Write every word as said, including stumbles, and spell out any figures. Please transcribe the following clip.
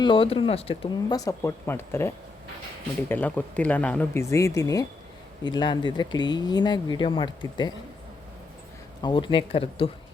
ಹೋದ್ರೂ ಅಷ್ಟೇ ತುಂಬ ಸಪೋರ್ಟ್ ಮಾಡ್ತಾರೆ. ನೋಡಿ, ಇದೆಲ್ಲ ಗೊತ್ತಿಲ್ಲ, ನಾನು ಬ್ಯುಸಿ ಇದ್ದೀನಿ. ಇಲ್ಲ ಅಂದಿದ್ರೆ ಕ್ಲೀನಾಗಿ ವೀಡಿಯೋ ಮಾಡ್ತಿದ್ದೆ. ಅವ್ರನ್ನೇ ಕರೆದು.